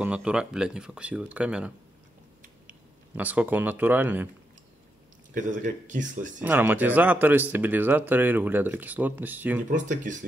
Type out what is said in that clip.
Он натуральный. Блядь, не фокусирует камера. Насколько он натуральный. Какая-то такая кислость есть. Ароматизаторы, стабилизаторы, регуляторы кислотности. Не просто кислый.